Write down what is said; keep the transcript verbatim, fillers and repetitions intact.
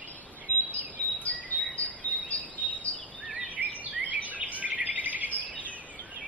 (no speech)